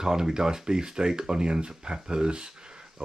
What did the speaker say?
Carnby diced beefsteak, onions, peppers,